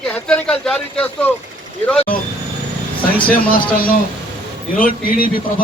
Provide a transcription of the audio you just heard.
హెచ్చరికలు జారీ చేస్తూ ఈరోజు సంక్షేమ హాస్టల్ను ఈరోజు టీడీపీ ప్రభుత్వం.